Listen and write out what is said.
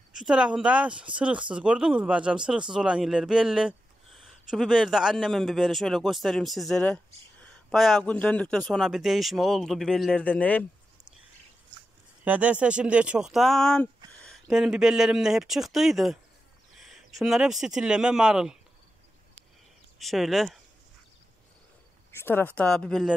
Şu tarafında sırıksız, gördünüz mü bacım? Sırıksız olan yerler belli. Şu biber de annemin biberi, şöyle göstereyim sizlere. Bayağı gün döndükten sonra bir değişme oldu biberlerde ne. Ya derse şimdi çoktan benim biberlerim de hep çıktıydı. Şunlar hep stilleme marul. Şöyle. Şu tarafta biberler.